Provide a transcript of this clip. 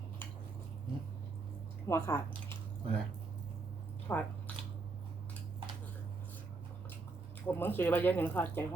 หัวขาด อะไร ทอด กบเมืองศรีว่าเย็นหนึ่งทอดใจ